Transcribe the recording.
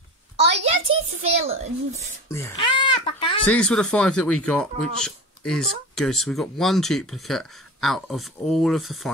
Oh, yes, he's villains. Yeah. So these were the 5 that we got, which is good. So we got one duplicate out of all of the 5.